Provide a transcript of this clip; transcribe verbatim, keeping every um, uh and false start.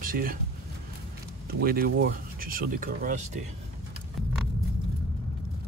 Here, the way they were, just so they could rusty.